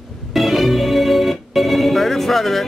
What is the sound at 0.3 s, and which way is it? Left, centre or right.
Organ, centre.